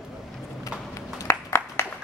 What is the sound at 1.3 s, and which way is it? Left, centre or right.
Clapping, left.